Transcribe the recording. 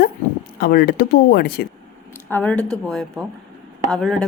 അവളുടെ അടുത്ത് പോവുകയാണ് ചെയ്തത്. അവളുടെ അടുത്ത് പോയപ്പോൾ അവളുടെ